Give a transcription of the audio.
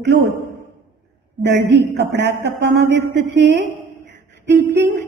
Clothes. દરજી કપડાં કાપવામાં વ્યસ્ત છે. સ્ટિચિંગ.